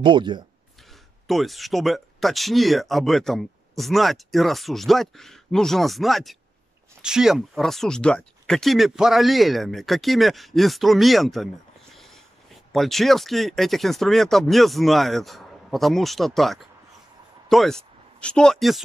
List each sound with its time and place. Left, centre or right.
0.0 s speech: centre
1.2 s speech: centre
12.7 s speech: centre